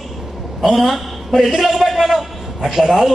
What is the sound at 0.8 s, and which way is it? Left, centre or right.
A man's voice, centre.